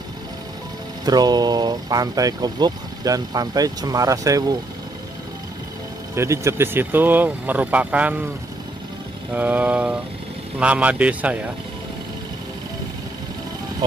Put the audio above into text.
Pantai Kewuk dan Pantai Cemara Sewu. Jadi Jetis itu merupakan nama desa ya.